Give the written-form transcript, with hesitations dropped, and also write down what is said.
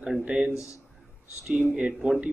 Contains steam at 20.